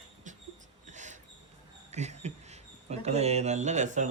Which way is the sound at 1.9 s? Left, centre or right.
Right.